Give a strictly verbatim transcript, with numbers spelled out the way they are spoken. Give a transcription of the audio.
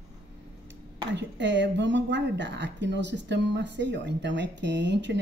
É, vamos aguardar. Aqui nós estamos em Maceió, então é quente, né?